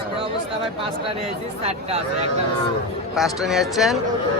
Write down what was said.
অবস্থা ভাই, পাঁচটা নিয়েছি, চারটা আছে, একটা। পাঁচটা নিয়ে যাচ্ছেন।